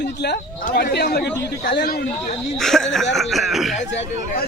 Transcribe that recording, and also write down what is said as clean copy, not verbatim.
பட்டியாமல கட்டிக்கிட்டு கல்யாணம் பண்ணிக்கிட்டு.